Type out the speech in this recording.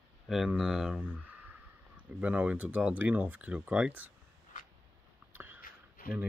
En ik ben nou in totaal 3,5 kilo kwijt. En